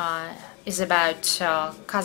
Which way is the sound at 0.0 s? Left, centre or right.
Centre.